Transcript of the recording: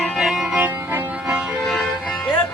એ.